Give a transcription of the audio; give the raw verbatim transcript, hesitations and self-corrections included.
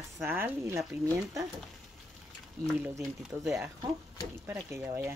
Sal y la pimienta y los dientitos de ajo aquí para que ya vaya.